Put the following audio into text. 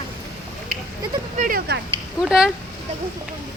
तिथं व्हिडिओ काढ. कुठं? तिथं घसरगुंडी.